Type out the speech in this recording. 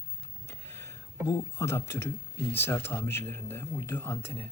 Bu adaptörü bilgisayar tamircilerinde, uydu anteni.